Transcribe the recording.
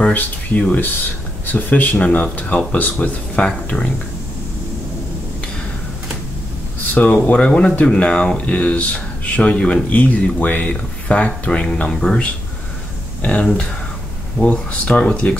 First few is sufficient enough to help us with factoring. So what I want to do now is show you an easy way of factoring numbers, and we'll start with the